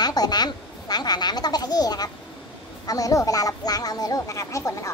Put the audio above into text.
ล้างเปิดน้ำล้างผ่านน้ำไม่ต้องไปขยี้นะครับ เอามือลูบเวลาเราล้างเอามือลูบนะครับให้ฝุ่นมันออก